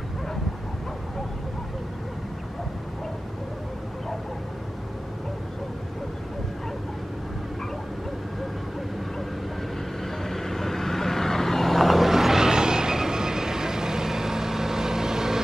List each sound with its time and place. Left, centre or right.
10.2 s vehicle: centre